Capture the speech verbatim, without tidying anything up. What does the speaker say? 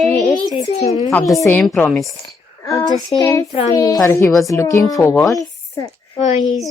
Is with him of the same promise. Of the same promise. For he was looking forward For his.